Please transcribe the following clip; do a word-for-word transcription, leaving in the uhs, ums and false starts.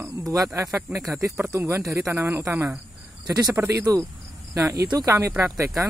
Membuat efek negatif pertumbuhan dari tanaman utama. Jadi seperti itu. Nah, itu kami praktekkan.